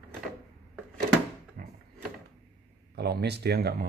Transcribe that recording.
Kalau miss dia nggak mau.